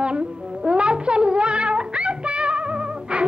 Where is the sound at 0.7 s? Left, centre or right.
Right.